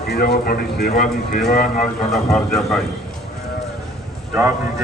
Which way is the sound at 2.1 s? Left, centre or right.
Centre.